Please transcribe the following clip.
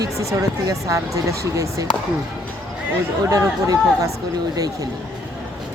শিখছি ছোটোর থেকে, স্যার যেটা শিখাইছে ওইটার উপরেই ফোকাস করি, ওইটাই খেলি।